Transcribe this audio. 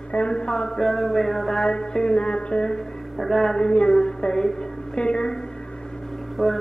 Grandpa's brother Will died soon after arriving in the States. Peter was